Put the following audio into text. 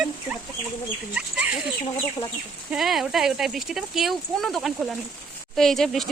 হ্যাঁ, ওটাই ওটাই, বৃষ্টিতে কেউ কোনো দোকান খোলা নেই। তো এই যে বৃষ্টি।